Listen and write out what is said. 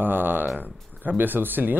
A cabeça do cilindro.